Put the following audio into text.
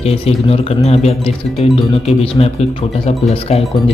इसे इग्नोर करना है। अभी आप देख सकते हो दोनों के बीच में आपको एक छोटा सा प्लस का आइकॉन।